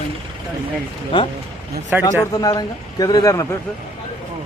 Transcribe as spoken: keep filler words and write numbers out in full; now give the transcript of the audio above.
हा? साडेचार. चांदवडचं नारायणगाव केदारी धरणा.